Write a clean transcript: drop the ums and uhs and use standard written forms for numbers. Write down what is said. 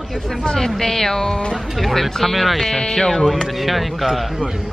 웃음 취했대요. 원래 카메라 있으면 피하고 보는데 취하니까.